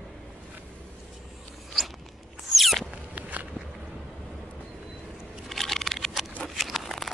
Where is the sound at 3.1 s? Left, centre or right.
Right.